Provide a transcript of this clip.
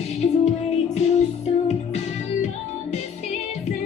It's way too soon. I know this isn't.